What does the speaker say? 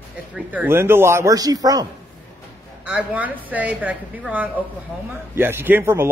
At 3:30. Linda Lott. Where's she from? I want to say, but I could be wrong, Oklahoma? Yeah, she came from a